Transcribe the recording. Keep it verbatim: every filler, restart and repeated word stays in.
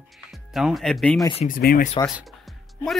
Então é bem mais simples, bem mais fácil.